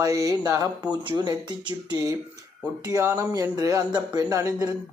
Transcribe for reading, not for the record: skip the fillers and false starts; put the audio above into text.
நகைப்பூச்சு, நெத்திச்சுட்டி, ஒட்டியானம் என்று அந்த பெண்.